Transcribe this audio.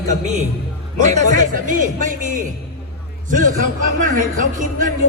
ก็มี มอเตอร์ไซค์ก็มี ไม่มี ซื้อเขาก็มาให้เขาคิดเงินอยู่